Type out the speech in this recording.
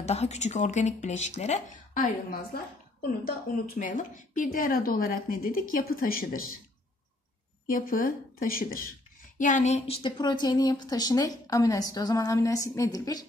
Daha küçük organik bileşiklere ayrılmazlar. Bunu da unutmayalım. Bir diğer adı olarak ne dedik? Yapı taşıdır. Yapı taşıdır. Yani işte proteinin yapı taşı ne? Amino asit. O zaman amino asit nedir? Bir